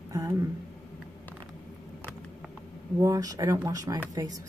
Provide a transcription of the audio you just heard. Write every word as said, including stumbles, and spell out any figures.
Um, wash, I don't wash my face with